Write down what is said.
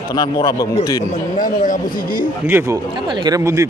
Tenan ora Mbah Mudin? Temenan ora ngapusi iki. Nggih, Bu. Kirim pundi?